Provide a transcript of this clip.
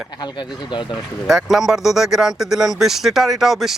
হালকা কিছু দরদামের সুযোগ। এক নাম্বার দুধের গ্যারান্টি দিলেন 20 লিটার, এটাও 20।